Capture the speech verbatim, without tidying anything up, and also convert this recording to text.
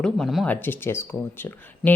మనము అడ్జస్ట్ చేసుకోవచ్చు. నేను.